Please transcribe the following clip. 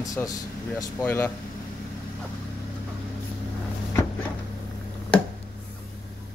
Rear spoiler.